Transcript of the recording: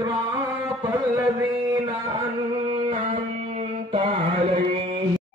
صراط الذين أنعمت عليهم.